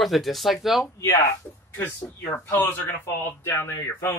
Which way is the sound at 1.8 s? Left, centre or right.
Left.